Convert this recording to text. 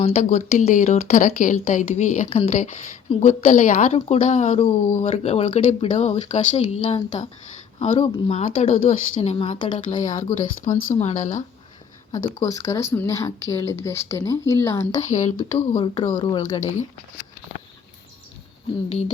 ಅಂತ ಗೊತ್ತಿಲ್ಲದೆ ಇರೋರ ಥರ ಕೇಳ್ತಾ ಇದ್ವಿ. ಯಾಕಂದರೆ ಗೊತ್ತಲ್ಲ, ಯಾರು ಕೂಡ ಅವರು ಒಳಗಡೆ ಬಿಡೋ ಅವಕಾಶ ಇಲ್ಲ ಅಂತ. ಅವರು ಮಾತಾಡೋದು ಅಷ್ಟೇ, ಮಾತಾಡೋಲ್ಲ, ಯಾರಿಗೂ ರೆಸ್ಪಾನ್ಸು ಮಾಡಲ್ಲ. ಅದಕ್ಕೋಸ್ಕರ ಸುಮ್ಮನೆ ಹಾಗೆ ಕೇಳಿದ್ವಿ ಅಷ್ಟೇ. ಇಲ್ಲ ಅಂತ ಹೇಳಿಬಿಟ್ಟು ಹೊರಟರು ಅವರು ಒಳಗಡೆಗೆ. ಇದೆ.